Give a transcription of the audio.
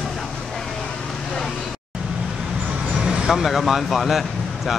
今日嘅晚飯呢，就